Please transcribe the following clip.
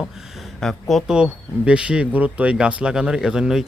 কত বেশি গুরুত্ব এই গাছ লাগানোর, এজন্যই।